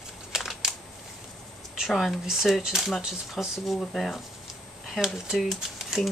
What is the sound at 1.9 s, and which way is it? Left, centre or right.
Speech, centre.